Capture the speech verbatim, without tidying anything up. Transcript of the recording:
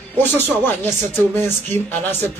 Wo nso so a woanyɛ settlement scheme anaasɛ.